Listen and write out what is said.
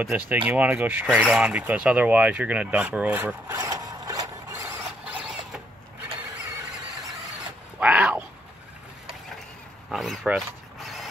With this thing, you want to go straight on because otherwise you're going to dump her over. Wow. I'm impressed.